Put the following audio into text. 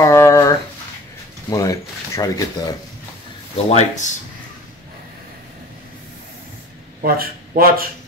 I'm going to try to get the lights. Watch, watch.